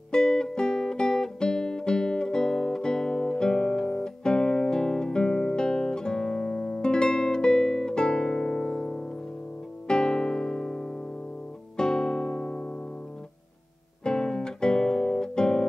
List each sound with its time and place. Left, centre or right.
0.1 s music: centre
14.0 s guitar: centre